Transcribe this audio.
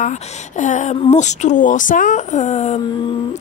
mostruosa.